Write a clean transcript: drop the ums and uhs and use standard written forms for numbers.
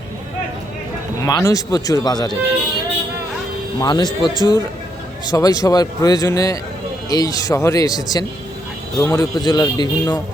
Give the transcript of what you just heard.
মানুষ প্রচুর বাজারে, মানুষ প্রচুর, সবাই সবার প্রয়োজনে এই শহরে এসেছেন। রৌমারী উপজেলার বিভিন্ন।